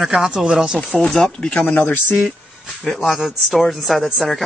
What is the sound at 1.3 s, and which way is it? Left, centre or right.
Speech, centre.